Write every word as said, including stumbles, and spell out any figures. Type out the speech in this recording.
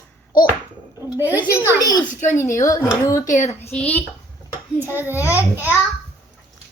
어? 변신 풀리기 직전이네요. 내려올게요, 다시. 제가 내려갈게요.